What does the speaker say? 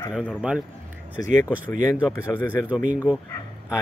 Normal, se sigue construyendo a pesar de ser domingo.